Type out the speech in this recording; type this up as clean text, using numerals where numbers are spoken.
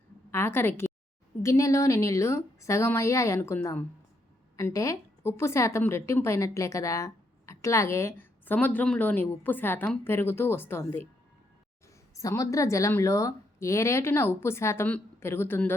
ఆఖరికి గిన్నెలోని నీళ్లు సగమయ్యాయనుకుందాం. అంటే ఉప్పు శాతం రెట్టింపైనట్లే కదా. అట్లాగే సముద్రంలోని ఉప్పు శాతం పెరుగుతూ వస్తోంది. సముద్ర జలంలో ఏ రేటున ఉప్పు శాతం పెరుగుతుందో.